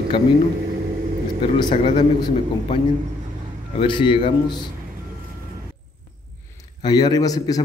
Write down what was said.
Camino. Espero les agrade, amigos, y me acompañen. A ver si llegamos. Allá arriba se empieza a